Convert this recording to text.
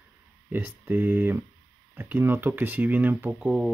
Aquí noto que sí viene un poco